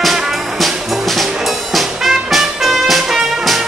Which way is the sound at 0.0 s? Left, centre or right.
Centre.